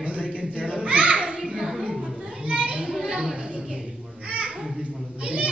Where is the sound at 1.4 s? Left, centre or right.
Centre.